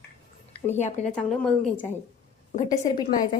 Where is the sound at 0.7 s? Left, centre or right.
Left.